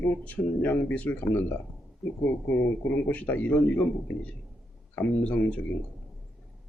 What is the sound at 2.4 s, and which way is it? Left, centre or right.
Speech, left.